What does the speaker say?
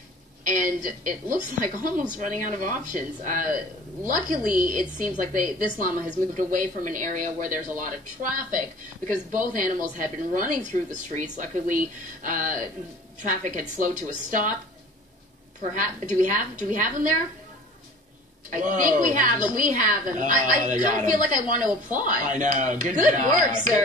And it looks like almost running out of options. Luckily, it seems like this llama has moved away from an area where there's a lot of traffic because both animals had been running through the streets. Luckily, traffic had slowed to a stop. Perhaps, do we have them there? I think we have them. We have them. I kind of feel like I want to applaud. I know. Good job. Work, sir.